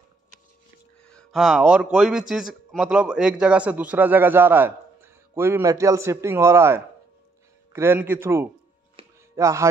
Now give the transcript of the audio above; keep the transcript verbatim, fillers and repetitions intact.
हाँ, और कोई भी चीज़ मतलब एक जगह से दूसरा जगह जा रहा है, कोई भी मटेरियल शिफ्टिंग हो रहा है क्रेन के थ्रू या।